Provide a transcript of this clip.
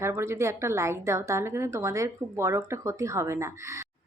তারপরে যদি একটা লাইক দাও তাহলে কিন্তু তোমাদের খুব বড় একটা ক্ষতি হবে না।